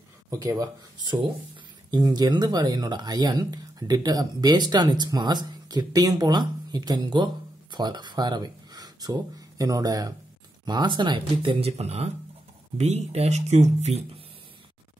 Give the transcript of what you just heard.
ஓகேவா? ஸோ இங்கேருந்து வர என்னோட iron based on its mass கிட்டேயும் போகலாம், it can go far away. So என்னோட மாஸை நான் எப்படி தெரிஞ்சுப்பேன்னா B dash cube V.